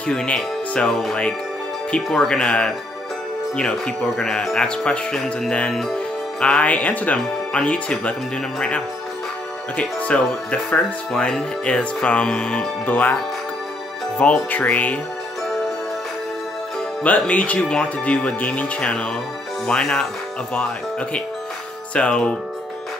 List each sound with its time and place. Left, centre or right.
0.0 s speech: centre
6.4 s speech: centre
17.0 s speech: centre